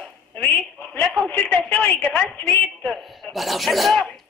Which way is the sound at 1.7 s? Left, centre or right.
Left.